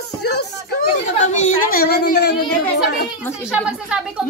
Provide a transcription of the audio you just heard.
Diyos ko! Hindi ka pamilya, ewan na lang. Sabihin siya magsasabi kung